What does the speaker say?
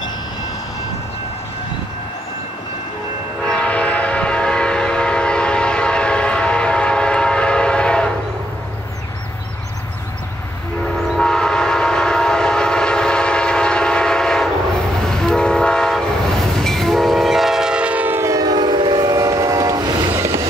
(no speech)